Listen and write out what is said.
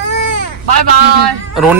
Bye bye.